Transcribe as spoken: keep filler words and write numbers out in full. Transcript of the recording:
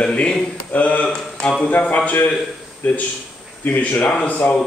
Berlin, uh, am putea face, deci, Timișoreană sau.